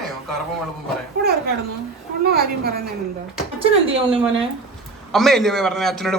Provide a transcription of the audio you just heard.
കറുപ്പും വെളുപ്പും പറയാം. കൂടെ ഇറക്കാടുന്നു ഉള്ള കാര്യം പറയുന്നതിനെന്താ? അച്ഛൻ എന്ത് ചെയ്യാ ഉണ്ണി മോനെ? അമ്മയല്ലേ പറഞ്ഞ അച്ഛനോട്?